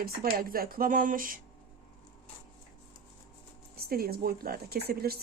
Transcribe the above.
Hepsi bayağı güzel kıvam almış. İstediğiniz boyutlarda kesebilirsiniz.